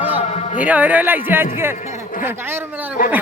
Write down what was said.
Hero hero লাগছে আজকে। গায়ের মেলা।